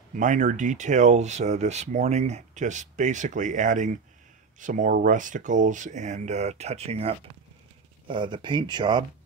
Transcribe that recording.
Minor details this morning, just basically adding some more rusticles and touching up the paint job.